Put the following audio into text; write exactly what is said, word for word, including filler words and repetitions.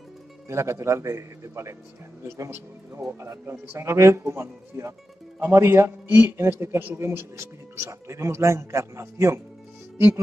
De la Catedral de, de Palencia. Entonces vemos de nuevo al Arcángel San Gabriel como anuncia a María y en este caso vemos el Espíritu Santo, ahí vemos la encarnación.